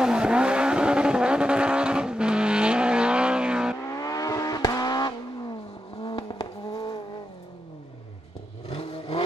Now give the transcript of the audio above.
(no speech)